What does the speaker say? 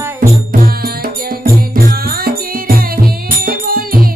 भजन नाच रहे भोले।